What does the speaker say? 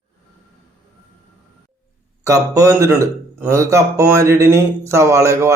കപ്പ വെന്തിട്ടുണ്ട്. നമുക്ക് കപ്പ മാറ്റിയിട്ട് ഇനി സവാളയൊക്കെ.